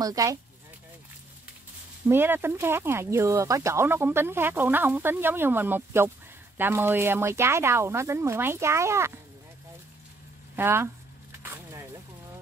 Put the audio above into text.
10 cây. Mía nó tính khác nha, dừa có chỗ nó cũng tính khác luôn, nó không tính giống như mình một chục là 10 trái đâu, nó tính mười mấy trái á. Đó.